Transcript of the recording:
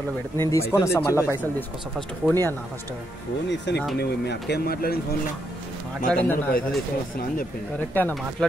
నేను తీసుకొని వస్తా, మళ్ళీ పైసలు తీసుకొస్తా. ఫస్ట్ ఫోన్ అన్న, ఫస్ట్ ఫోన్ ఇస్తాను. ఇప్పుడు నువ్వు మీ అక్క ఏం మాట్లాడింది ఫోన్లో? మాట్లాడింది పైసలు తీసుకొని వస్తున్నా అని చెప్పింది. కరెక్టే అన్న, మాట్లాడి.